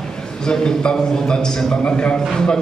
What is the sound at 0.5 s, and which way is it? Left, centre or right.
A man's voice, centre.